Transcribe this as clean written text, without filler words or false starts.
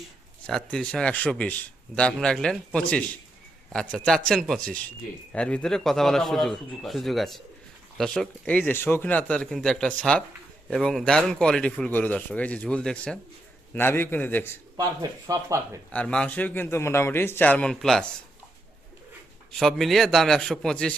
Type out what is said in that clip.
4 30 120, দাম রাখলেন 25। আচ্ছা, চাচ্ছেন 25। জি। এর ভিতরে কথা বলার সুযোগ আছে। সুযোগ আছে। দর্শক, এই যে শৌখিনতার কিন্তু একটা ছাপ এবং দারুণ কোয়ালিটি ফুল গরু। দর্শক, এই যে ঝুল দেখছেন, নাভিও কিন্তু দেখছেন, পারফেক্ট, সব পারফেক্ট। আর মাংসও কিন্তু মোটামুটি 4 মণ প্লাস। সব মিলিয়ে দাম 125।